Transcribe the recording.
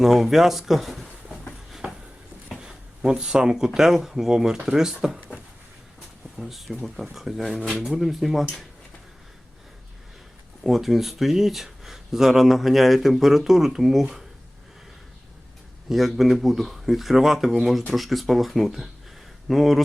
Обв'язка. От сам котел Вомер 300. Ось його так хазяїна не будемо знімати. От він стоїть. Зараз наганяє температуру, тому якби не буду відкривати, бо може трошки спалахнути. Ну,